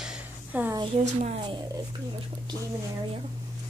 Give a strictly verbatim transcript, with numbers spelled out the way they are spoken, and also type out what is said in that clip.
Uh, here's my, uh, pretty much my gaming area.